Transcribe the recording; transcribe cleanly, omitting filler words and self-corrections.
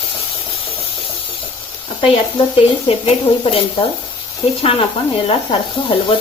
आता यातलं तेल सेपरेट होईपर्यंत हे छान आपण याला सारखं हलवत.